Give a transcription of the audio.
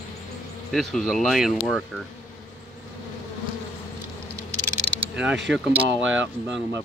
This was a laying worker. And I shook them all out and bundled them up.